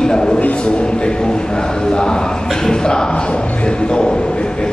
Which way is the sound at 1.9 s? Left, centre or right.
Left.